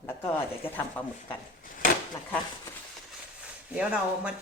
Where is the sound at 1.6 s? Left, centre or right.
Left.